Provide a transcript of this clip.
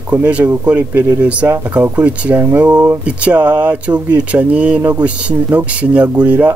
Ikomeje gukora iperereza, akaba akurikiranyweho icyaha cy'ubwicanyi no gushinyagurira.